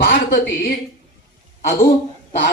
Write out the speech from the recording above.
ಬಾಗ್ತತಿ ಅದು.